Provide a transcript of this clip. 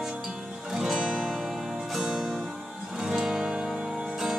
(no speech)